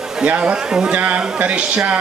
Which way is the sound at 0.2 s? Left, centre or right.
Right.